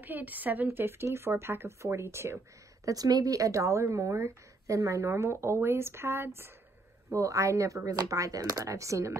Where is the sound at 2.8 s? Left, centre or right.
Right.